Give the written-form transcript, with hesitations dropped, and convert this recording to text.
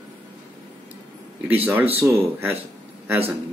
It is also has an